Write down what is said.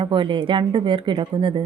പോലെ രണ്ടുപേർ കിടക്കുന്നത്.